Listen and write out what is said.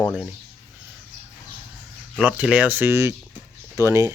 เลยนี่ ล็อตที่แล้วซื้อตัวนี้